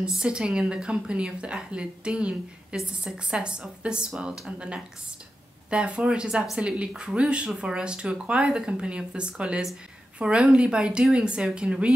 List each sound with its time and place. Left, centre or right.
0.0 s a woman's voice: centre